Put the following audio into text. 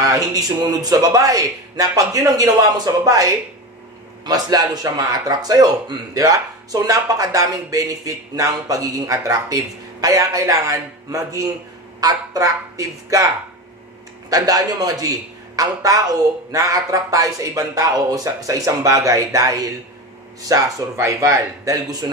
Hindi sumunod sa babae. Na pag yun ang ginawa mo sa babae, mas lalo siya ma-attract sa'yo. Di ba? So, napakadaming benefit ng pagiging attractive. Kaya kailangan maging attractive ka. Tandaan nyo mga G, ang tao, na-attract tayo sa ibang tao o sa isang bagay dahil sa survival. Dahil gusto